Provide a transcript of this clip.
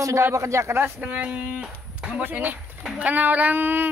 Sudah bekerja keras dengan membuat ini karena orang.